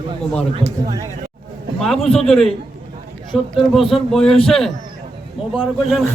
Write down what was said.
মোবারকবাদ জানাই। মাহবুব চৌধুরী 70 বছর বয়সে মোবারক হোসেন।